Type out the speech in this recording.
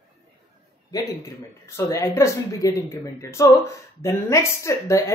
Get incremented. So the address will be get incremented. So the